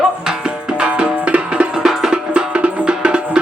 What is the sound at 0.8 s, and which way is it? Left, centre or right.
Music, right.